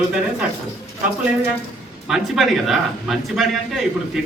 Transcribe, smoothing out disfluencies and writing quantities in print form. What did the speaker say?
చదివితేనే సక్సెస్, తప్పు లేదుగా, మంచి పని కదా. మంచి పని అంటే ఇప్పుడు.